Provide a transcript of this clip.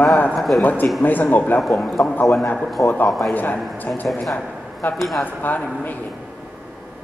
ว่าถ้าเกิดว่าจิตไม่สงบแล้วผมต้องภาวนาพุทโธต่อไปอย่างนั้นใช่ไหมครับ ถ้าพิจารณาอสุภะเนี่ยมันไม่เห็น